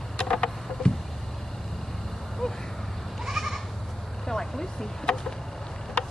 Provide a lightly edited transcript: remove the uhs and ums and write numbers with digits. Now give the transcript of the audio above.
I feel like Lucy.